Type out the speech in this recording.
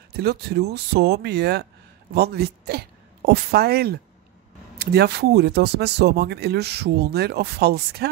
Til å tro så mye vanvittig og feil. De har fòret oss med så mange illusjoner og falskhet.